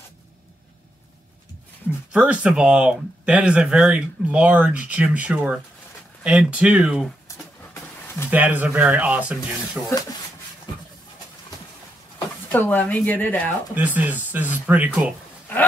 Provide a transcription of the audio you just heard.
First of all, that is a very large Jim Shore. And two, that is a very awesome Jim Shore. So let me get it out. This is pretty cool.